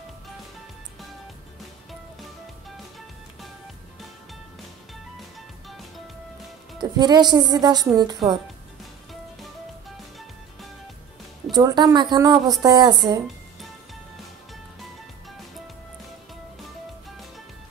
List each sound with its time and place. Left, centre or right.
6.8 s speech: centre
11.5 s speech: centre